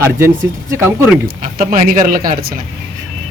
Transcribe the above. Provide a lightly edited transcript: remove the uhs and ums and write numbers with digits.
अर्जन्सीचं काम करून घेऊ. आता पाहणी करायला काय अडचण आहे?